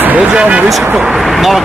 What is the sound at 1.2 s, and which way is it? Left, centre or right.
Speech, centre.